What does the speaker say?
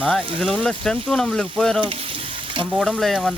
இதில் உள்ள ஸ்ட்ரென்த்தும் நம்மளுக்கு போயிடும். நம்ம உடம்புல வந்த.